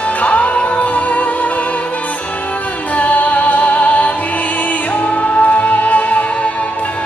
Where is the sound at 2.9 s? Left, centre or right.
Left.